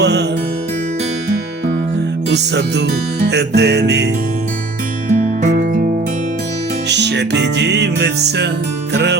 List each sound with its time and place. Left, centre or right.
0.0 s music: right
2.3 s music: right
5.1 s music: right
6.8 s music: right